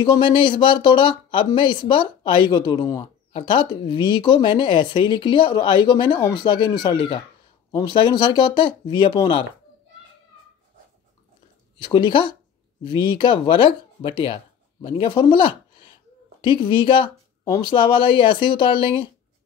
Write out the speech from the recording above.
को मैंने इस बार तोड़ा, अब मैं इस बार आई को तोड़ूंगा, अर्थात वी को मैंने ऐसे ही लिख लिया और आई को मैंने ओम्स लॉ के अनुसार लिखा। ओम्स लॉ के अनुसार क्या होता है, we upon are. इसको लिखा वी का वर्ग बटे आर, बन गया फॉर्मूला। ठीक, वी का ओम्स लॉ वाला ही ऐसे ही उतार लेंगे।